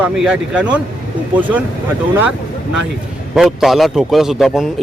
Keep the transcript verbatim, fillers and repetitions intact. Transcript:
आम्ही या ठिकाणून उपोषण हटवणार नाही. भाऊ, ताला ठोकला सुद्धा पण.